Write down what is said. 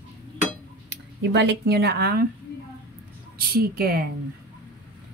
Ibalik nyo na ang chicken.